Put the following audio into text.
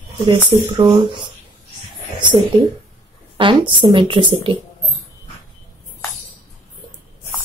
Reciprocity and symmetricity.